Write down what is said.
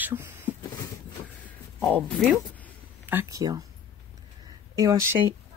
Óbvio. Aqui, ó. Eu achei.